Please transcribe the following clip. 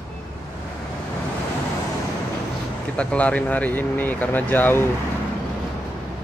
Kita kelarin hari ini karena jauh.